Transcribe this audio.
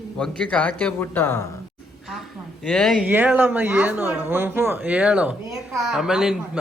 ಒಗ್ಗಕ್ಕೆ ಹಾಕೇ ಬಿಟ್ಟ. ಏ ಹೇಳಮ್ಮ, ಏನು? ಹ್ಞೂ, ಹೇಳು. ಆಮೇಲೆ ನೀನ್.